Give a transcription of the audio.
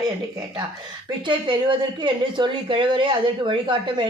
என்று கேட்டார். பிச்சை பெறுவதற்கு என்று சொல்லி கிழவரே அதற்கு வழிகாட்டும்.